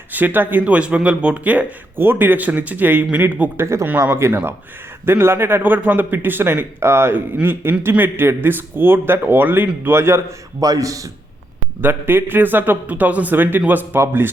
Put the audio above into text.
সেটা কিন্তু ওয়েস্ট বেঙ্গল বোর্ডকে কোর্ট ডিরেকশন দিচ্ছে যে এই মিনিট বুকটাকে তোমরা আমাকে এনে দাও। Then learned advocate from the petition intimated this court that only in 2022 the TET result of 2017 was published.